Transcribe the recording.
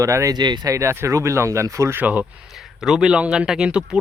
আর এই যে এই সাইডে আছে রুবি লঙ্গান ফুল সহ। রুবি লঙ্গানটা কিন্তু